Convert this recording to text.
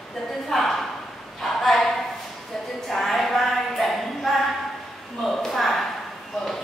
Giật chân phải, thả tay, giật chân trái, vai đánh vai, mở phải, mở.